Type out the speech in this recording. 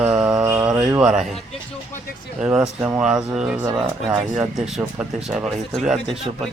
रविवार आहे. रविवार असल्यामुळं आज जरा ही अध्यक्ष उपाध्यक्ष आहे बघा, इथं बी अध्यक्ष उपाध्यक्ष.